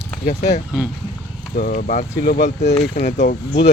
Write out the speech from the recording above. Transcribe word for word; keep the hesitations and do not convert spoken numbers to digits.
ঠিক আছে? হুম। তো বাড়ছিল বলতে এখানে তো বুঝা।